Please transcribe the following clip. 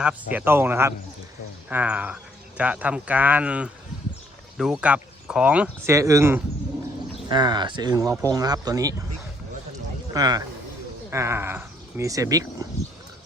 ครับเสียโต้งนะครับ จะทำการ ดูกับของเสียอึง เสียอึงวังพงนะครับตัวนี้ มีเสียบิ๊ก